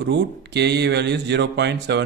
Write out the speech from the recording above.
Root Ka value is 0.7.